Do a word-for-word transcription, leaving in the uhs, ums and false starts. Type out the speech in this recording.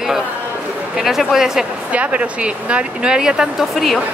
Que no se puede ser. Ya, pero si no, no haría tanto frío.